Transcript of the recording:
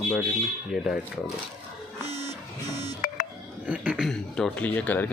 Embroidery में ये diet trouser totally ये कलर।